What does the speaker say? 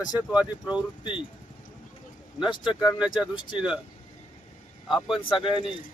दहशतवादी प्रवृत्ती नष्ट करण्याच्या दृष्टीनं आपण सगळ्यांनी.